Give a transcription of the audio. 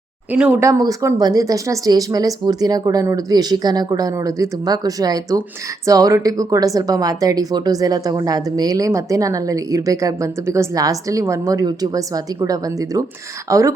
ಇನ್ನು ಊಟ ಮುಗಿಸ್ಕೊಂಡು ಬಂದಿದ ತಕ್ಷಣ ಸ್ಟೇಜ್ ಮೇಲೆ ಸ್ಫೂರ್ತಿನ ಕೂಡ ನೋಡಿದ್ವಿ, ಯಶಿಕಾನ ಕೂಡ ನೋಡಿದ್ವಿ. ತುಂಬ ಖುಷಿ ಆಯಿತು. ಸೊ ಅವರೊಟ್ಟಿಗೂ ಕೂಡ ಸ್ವಲ್ಪ ಮಾತಾಡಿ ಫೋಟೋಸ್ ಎಲ್ಲ ತೊಗೊಂಡಾದ್ಮೇಲೆ ಮತ್ತೆ ನಾನು ಅಲ್ಲಿ ಇರಬೇಕಾಗಿ ಬಂತು. Because ಲಾಸ್ಟಲ್ಲಿ ಒನ್ ಮೋರ್ ಯೂಟ್ಯೂಬರ್ ಸ್ವಾತಿ ಕೂಡ ಬಂದಿದ್ದರು. ಅವರು.